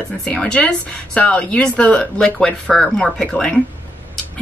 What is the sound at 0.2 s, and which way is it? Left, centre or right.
Speech, left.